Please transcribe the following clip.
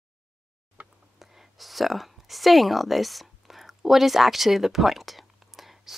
So, saying all this, what is actually the point?